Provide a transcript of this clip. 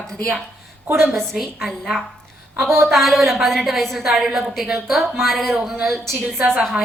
പദ്ധതിയാണ്, കുടുംബശ്രീ അല്ല. അപ്പോൾ താലോലം 18 വയസ്സിൽ താഴെയുള്ള കുട്ടികൾക്ക് മാരക രോഗങ്ങൾ ചികിത്സാ സഹായം.